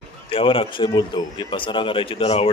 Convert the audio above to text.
त्यावर अक्षय बोलतो की पसारा करायची तर आवड.